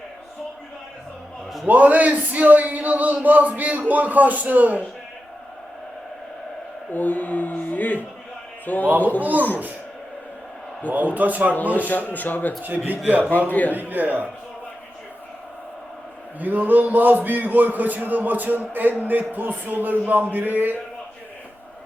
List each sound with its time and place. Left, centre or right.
1.6 s a man's voice: right
6.9 s a man's voice: left
10.9 s a man's voice: right
11.9 s speech: left
12.6 s a man's voice: right
13.5 s speech: left
13.7 s a man's voice: right
16.4 s a man's voice: right